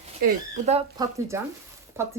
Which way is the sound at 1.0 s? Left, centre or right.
Centre.